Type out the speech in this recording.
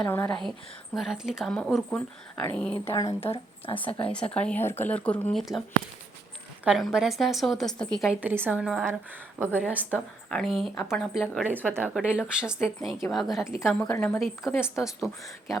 घालवणार आहे घरातली कामं उरकून. आणि त्यानंतर आज सकाळी सकाळी हेअर कलर करून घेतलं, कारण बऱ्याचदा असं होत असतं की काहीतरी सणवार वगैरे असतं आणि आपण आपल्याकडे स्वतःकडे लक्षच देत नाही किंवा घरातली कामं करण्यामध्ये इतकं व्यस्त असतो की.